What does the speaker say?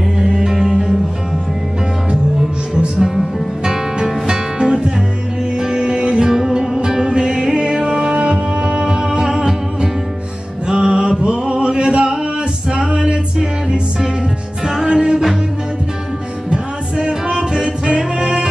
To što sam u tebi ljubio, da Bog da stane cijeli svijet, stane bar na tren, da se opet.